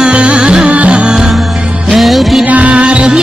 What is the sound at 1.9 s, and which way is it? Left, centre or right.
Music, centre.